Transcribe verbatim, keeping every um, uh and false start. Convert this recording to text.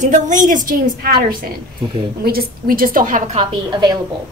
The latest James Patterson. Okay. And we just we just don't have a copy available.